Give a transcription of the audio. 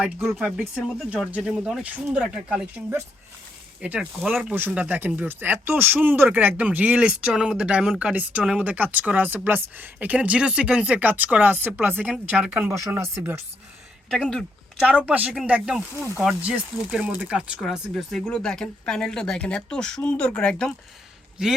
White gold ফ্যাব্রিক্সের মধ্যে, জর্জেটের মধ্যে অনেক সুন্দর একটা কালেকশন ভিউয়ার্স। এটার গলার পোর্শনটা দেখেন ভিউয়ার্স, এত সুন্দর করে একদম রিয়েল স্টোনের মধ্যে, ডায়মন্ড কাট স্টোনের মধ্যে কাজ করা আছে। প্লাস এখানে জিরো সিকোয়েন্সের কাজ করা আছে, প্লাস এখানে ঝাড়খান বসানো আছে ভিউয়ার্স। এটা কিন্তু চারপাশে কিন্তু একদম ফুল গর্জিয়াস লুকের মধ্যে কাজ করা আছে ভিউয়ার্স। এগুলো দেখেন, প্যানেলটা দেখেন, এত সুন্দর করে একদম।